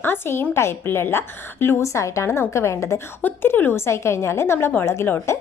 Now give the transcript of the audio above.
ആ സെയിം ടൈപ്പിലുള്ള ലൂസായിട്ടാണ് നമുക്ക് വേണ്ടത്. ഒത്തിരി ലൂസായി കഴിഞ്ഞാൽ നമ്മൾ മുളകിലോട്ട്